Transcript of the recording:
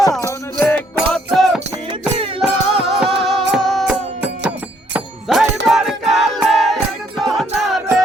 রে কত কি দিলাম, যাইবার কালে একজনারে।